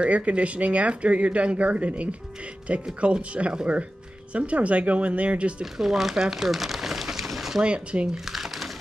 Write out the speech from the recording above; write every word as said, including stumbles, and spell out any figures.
Air conditioning after you're done gardening. Take a cold shower. Sometimes I go in there just to cool off after planting.